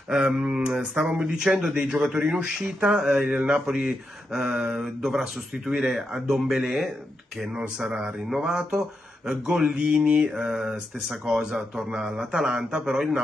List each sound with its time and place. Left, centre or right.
0.3 s speech: centre
3.2 s mantra: right
3.4 s speech: centre
4.5 s speech: right
4.7 s speech: centre
10.0 s mantra: right
11.2 s speech: centre